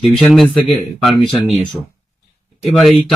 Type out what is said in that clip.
Division bench থেকে permission নিয়ে এসো। এবার এই।